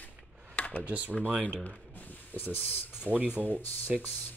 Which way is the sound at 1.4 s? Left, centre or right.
Left.